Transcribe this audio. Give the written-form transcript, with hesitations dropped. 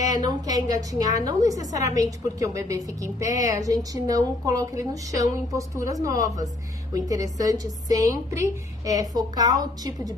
Não quer engatinhar, não necessariamente porque um bebê fica em pé, a gente não coloca ele no chão em posturas novas. O interessante sempre é focar o tipo de